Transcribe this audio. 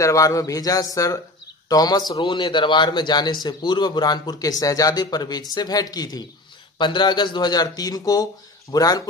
दरबार में भेजा। सर थॉमस रो ने दरबार में जाने से पूर्व बुरहानपुर के शहजादे परवेज से भेंट की थी। 15 अगस्त 2003 को बुरहानपुर।